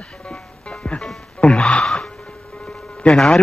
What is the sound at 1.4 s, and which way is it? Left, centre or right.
Music, centre.